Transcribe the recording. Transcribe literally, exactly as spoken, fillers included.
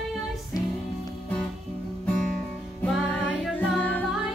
I sing. By your love.